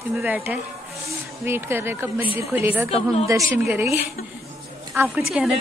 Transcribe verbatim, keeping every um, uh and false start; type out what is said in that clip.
में बैठे हैं, वेट कर रहे हैं कब मंदिर खुलेगा, कब हम दर्शन करेंगे। आप कुछ कहना?